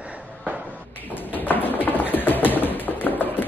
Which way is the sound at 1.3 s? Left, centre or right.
Left.